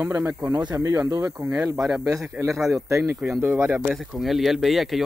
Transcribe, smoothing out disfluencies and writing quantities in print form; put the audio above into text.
Hombre me conoce a mí, yo anduve con él varias veces, él es radiotécnico y anduve varias veces con él y él veía que yo